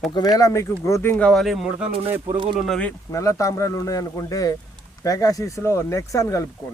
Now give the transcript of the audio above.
ఒకవేళ మీకు గ్రోతింగ్ కావాలి, ముడతలు ఉన్నాయి, పురుగులు ఉన్నవి, నల్ల తామ్రాలు ఉన్నాయి అనుకుంటే పెగాసస్లో నెక్సాన్ కలుపుకోండి.